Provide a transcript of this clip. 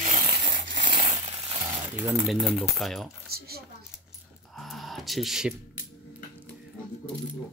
아, 이건 몇 년도일까요? 70. 아, 70.